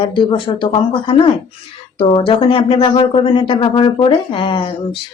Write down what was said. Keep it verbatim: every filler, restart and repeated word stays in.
দুই বছর তো কম কথা নয়। তো যখনই আপনি ব্যবহার করবেন এটা ব্যবহারের পরে।